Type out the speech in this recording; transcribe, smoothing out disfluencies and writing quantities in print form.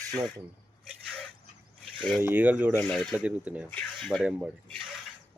ఈగలు చూడన్న ఎట్లా తిరుగుతున్నాయో బర్రెంబడి.